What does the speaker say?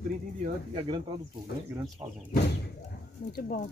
30 em diante é grande produtor, né? Grandes fazendas. Muito bom.